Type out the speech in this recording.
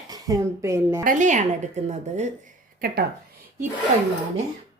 പിന്നെ കടലയാണ് എടുക്കുന്നത് കേട്ടോ. ഇപ്പം ഞാൻ